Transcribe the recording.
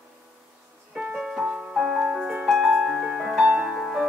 (no speech)